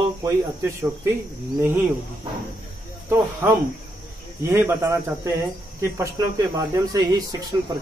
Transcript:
कोई अतिशयोक्ति नहीं होगी। तो हम यह बताना चाहते हैं कि प्रश्नों के माध्यम से ही शिक्षण।